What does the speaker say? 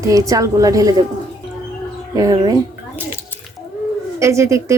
এই চালগুলো ঢেলে দেবো এভাবে। এই যে দেখতে।